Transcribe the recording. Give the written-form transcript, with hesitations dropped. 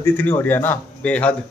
इतनी हो रही है ना बेहद।